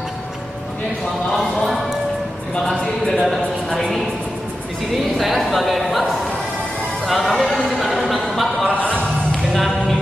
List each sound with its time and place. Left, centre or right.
1.3 s music: centre
2.6 s speech: centre
5.1 s a man's voice: centre
8.7 s music: left
9.3 s music: centre